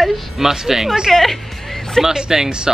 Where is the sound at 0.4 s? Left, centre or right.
Centre.